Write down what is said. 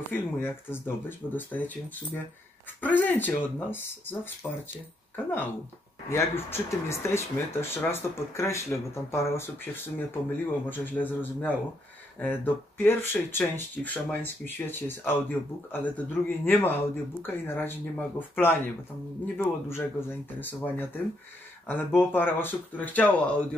Filmu, jak to zdobyć, bo dostajecie ją w sobie w prezencie od nas za wsparcie kanału. Jak już przy tym jesteśmy, to jeszcze raz to podkreślę, bo tam parę osób się w sumie pomyliło, może źle zrozumiało. Do pierwszej części w szamańskim świecie jest audiobook, ale do drugiej nie ma audiobooka i na razie nie ma go w planie, bo tam nie było dużego zainteresowania tym, ale było parę osób, które chciało.